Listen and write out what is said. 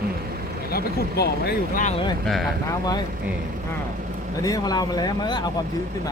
เราไปขุดบ่อไว้อยู่ข้างล่างเลยดักน้ำไว้ แล้วนี้พอเรามาแล้วมันก็เอาความชื้นขึ้นมา